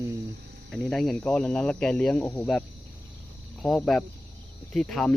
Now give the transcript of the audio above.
อันนี้ได้เงินก้อนแล้วนะแล้วแกเลี้ยงโอ้โหแบบ คอกแบบ ที่ทำ